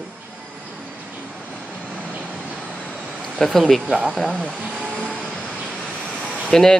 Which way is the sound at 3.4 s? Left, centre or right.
Centre.